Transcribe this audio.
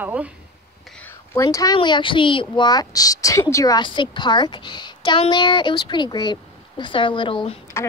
One time we actually watched Jurassic Park down there. It was pretty great with our little, I don't